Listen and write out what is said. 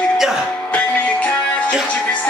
Yeah.